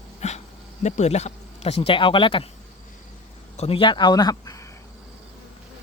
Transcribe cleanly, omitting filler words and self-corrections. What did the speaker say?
ได้เปิดแล้วครับ ตัดสินใจเอากันแล้วกัน ขออนุญาตเอานะครับ